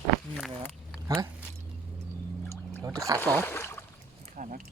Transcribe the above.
นี่เหรอ ฮะ เราจะขาดต่อ ขาดนะ